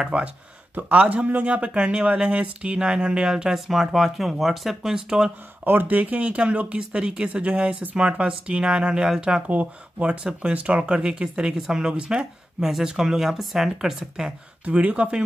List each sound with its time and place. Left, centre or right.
0.1 s speech: right
5.6 s speech: right; by 14.3 s centre
14.6 s speech: right